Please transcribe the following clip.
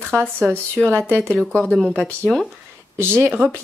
Traces sur la tête et le corps de mon papillon. J'ai replié.